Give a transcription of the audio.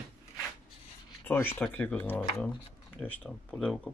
Coś takiego znalazłem. Gdzieś tam pudełko.